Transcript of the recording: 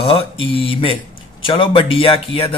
email. चलो बढ़िया किया।